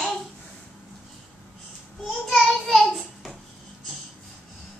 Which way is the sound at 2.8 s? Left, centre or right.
Centre.